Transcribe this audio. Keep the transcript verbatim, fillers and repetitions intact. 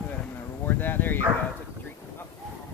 Good, I'm gonna reward that. There you go. Took a treat. Up.